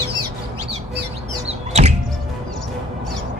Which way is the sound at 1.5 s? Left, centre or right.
Centre.